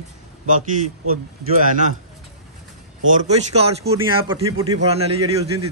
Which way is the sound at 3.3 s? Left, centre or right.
Centre.